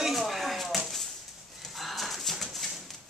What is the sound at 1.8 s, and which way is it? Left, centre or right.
Bird, centre.